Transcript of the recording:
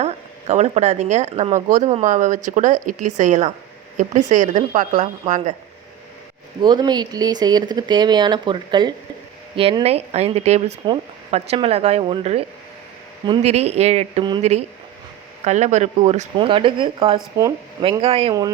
கவலைப்படாதீங்க, நம்ம கோதுமை மாவை வச்சு கூட இட்லி செய்யலாம். எப்படி செய்கிறதுன்னு பார்க்கலாம் வாங்க. கோதுமை இட்லி செய்கிறதுக்கு தேவையான பொருட்கள்: எண்ணெய் 5 டேபிள் ஸ்பூன், பச்சை மிளகாய் 1, முந்திரி 7-8 முந்திரி, கடலப்பருப்பு 1 ஸ்பூன், கடுகு 1/4 ஸ்பூன், வெங்காயம் 1.